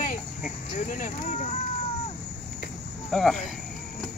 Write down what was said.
Ah.